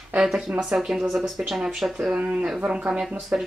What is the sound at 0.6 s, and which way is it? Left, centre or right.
Speech, centre.